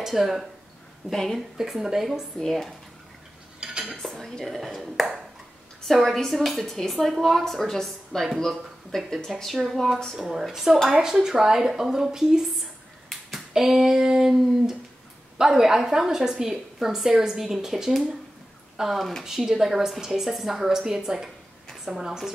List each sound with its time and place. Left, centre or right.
0.0 s speech: centre
1.1 s speech: centre
1.6 s a woman's voice: centre
2.3 s speech: centre
3.6 s cutlery: centre
4.0 s dishes: centre
4.6 s a sound: centre
5.9 s a woman's voice: centre